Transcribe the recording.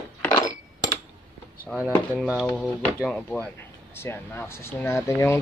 Saka natin mahuhugot yung upuan. Kasi yan, ma-access na natin yung